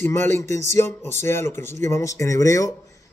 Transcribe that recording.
Mala intención, o sea, lo que nosotros llamamos en hebreo